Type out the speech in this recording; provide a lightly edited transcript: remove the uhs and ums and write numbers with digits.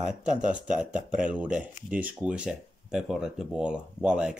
Lähdetään tästä, että Prelude, Disguise, Before the Wall, Valex.